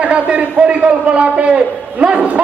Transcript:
ডাকাতির পরিকল্পনাকে নস্যাৎ।